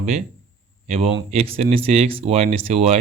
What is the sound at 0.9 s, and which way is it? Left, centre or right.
Speech, centre.